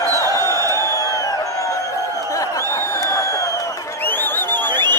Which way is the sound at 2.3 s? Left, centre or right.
Left.